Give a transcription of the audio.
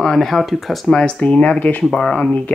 On how to customize the navigation bar on the